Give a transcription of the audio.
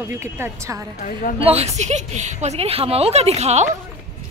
View कितना अच्छा आ रहा है। मौसी मौसी कह रही हमाऊ का दिखाओ।